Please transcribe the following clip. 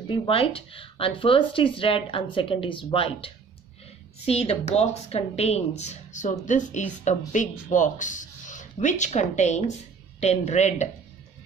Be white, and first is red and second is white. See, the box contains, so this is a big box which contains 10 red.